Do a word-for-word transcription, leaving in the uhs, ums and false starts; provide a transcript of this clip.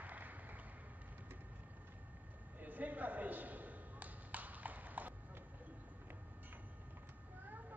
えー、千賀選手。